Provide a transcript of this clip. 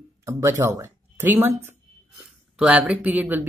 अब बचा हुआ है 3 मंथ्स, तो average period will be.